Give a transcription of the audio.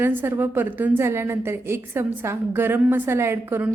सर्व परतून झाल्यानंतर 1 चमचा गरम मसाला ॲड करून.